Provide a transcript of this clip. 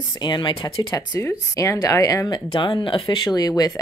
And my Tetsutetsus. And I am done officially with